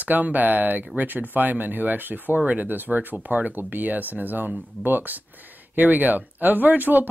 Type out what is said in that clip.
Scumbag Richard Feynman, who actually forwarded this virtual particle BS in his own books. Here we go. A virtual